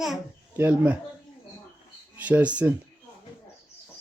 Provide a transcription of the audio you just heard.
Gelme. Düşersin.